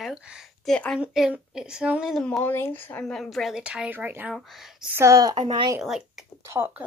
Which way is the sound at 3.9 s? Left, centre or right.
Right.